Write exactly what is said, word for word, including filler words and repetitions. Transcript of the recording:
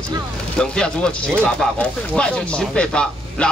两鼎煮好一千三百块，卖就一千八百。